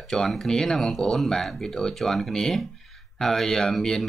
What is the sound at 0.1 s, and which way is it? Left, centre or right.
Speech, centre.